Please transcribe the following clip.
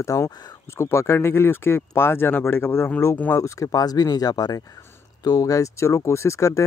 बताऊँ, उसको पकड़ने के लिए उसके पास जाना पड़ेगा, मतलब हम लोग वहाँ उसके पास भी नहीं जा पा रहे। तो गाइस चलो कोशिश करते हैं।